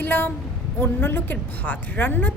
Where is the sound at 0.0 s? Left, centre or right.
Left.